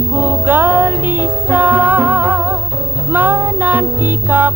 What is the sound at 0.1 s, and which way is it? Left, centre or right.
Music, right.